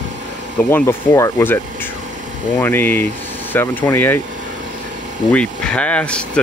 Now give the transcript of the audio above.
The one before it was at 27, 28. We passed the